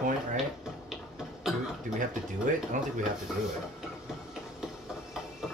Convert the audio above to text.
Point, right? Do we have to do it? I don't think we have to do it.